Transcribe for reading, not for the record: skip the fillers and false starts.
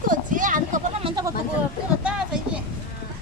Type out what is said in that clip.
வச்சு அதுக்கப்புறம் தான் மஞ்சள் கொத்து போட்டு தான் செய்யும்.